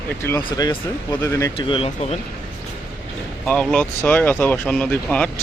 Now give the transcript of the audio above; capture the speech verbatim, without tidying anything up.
একটি লঞ্চ ছেড়ে গেছে। প্রতিদিন একটি করে লঞ্চ পাবেন। আওলাদ ছয় অথবা স্বর্ণদ্বীপ আট।